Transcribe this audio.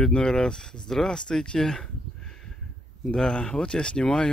Очередной раз здравствуйте. Да, вот я снимаю.